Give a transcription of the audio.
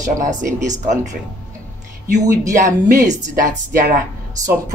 In this country. You will be amazed that there are some.